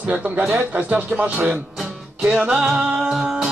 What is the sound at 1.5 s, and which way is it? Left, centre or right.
Music, centre.